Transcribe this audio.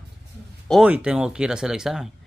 Hoy tengo que ir a hacer el examen.